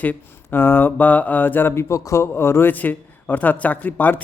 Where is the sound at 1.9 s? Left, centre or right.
Left.